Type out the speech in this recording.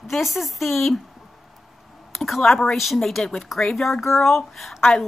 This is the collaboration they did with Graveyard Girl. I